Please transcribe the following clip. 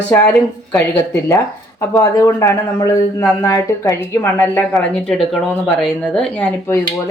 കഴുകത്തില്ല. അപ്പോൾ അതുകൊണ്ടാണ് നമ്മൾ നന്നായിട്ട് കഴുകി മണ്ണെല്ലാം കളഞ്ഞിട്ടെടുക്കണമെന്ന് പറയുന്നത്. ഞാനിപ്പോൾ ഇതുപോലെ.